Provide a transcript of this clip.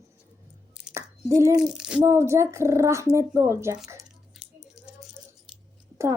Dilin ne olacak? Rahmetli olacak. Tamam.